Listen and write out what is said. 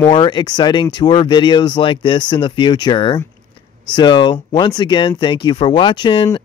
More exciting tour videos like this in the future. So, once again, thank you for watching.